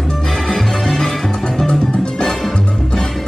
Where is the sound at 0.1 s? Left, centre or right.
Left.